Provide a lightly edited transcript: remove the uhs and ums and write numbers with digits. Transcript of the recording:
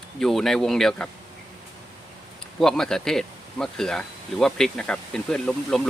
อยู่ในวงเดียวกับ พวกมะเขือเทศมะเขือหรือว่าพริกนะครับ เป็นพืชล้ม